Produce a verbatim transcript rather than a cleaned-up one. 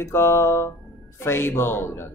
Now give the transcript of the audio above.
까? Fable.